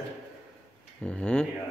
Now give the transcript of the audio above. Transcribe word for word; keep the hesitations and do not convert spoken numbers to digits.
Mhm.